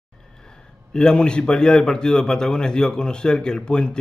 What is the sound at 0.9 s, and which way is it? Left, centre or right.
A man's voice, left.